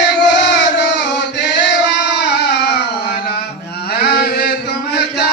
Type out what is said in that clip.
गुरु देवा, न्यावे तुमच्या.